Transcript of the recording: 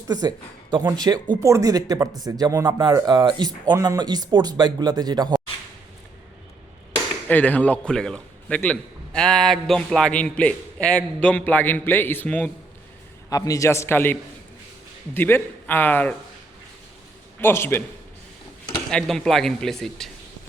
বসতেছে তখন সে উপর দিয়ে দেখতে পারতেছে, যেমন আপনার অন্যান্য স্পোর্টস বাইকগুলোতে যেটা হয়। এই দেখেন লক খুলে গেল, দেখলেন? একদম plug in play, একদম plug in play, smooth. আপনি জাস্ট খালি দিবেন আর বসবেন, একদম plug in play seat.